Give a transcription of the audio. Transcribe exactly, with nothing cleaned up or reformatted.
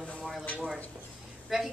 Memorial Award.